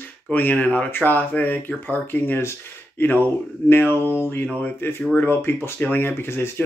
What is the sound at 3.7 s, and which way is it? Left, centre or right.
Speech, left.